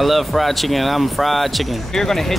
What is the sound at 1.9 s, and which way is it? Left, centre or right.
Speech, centre.